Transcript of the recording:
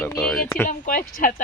নিয়ে গেছিলাম কয়েকটা।